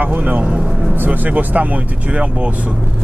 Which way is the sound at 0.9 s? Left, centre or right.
Right.